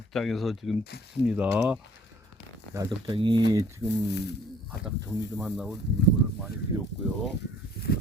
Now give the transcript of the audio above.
장에서 지금 찍습니다. 야적장이 지금 바닥 정리 좀 한다고 물건을 많이 비웠고요.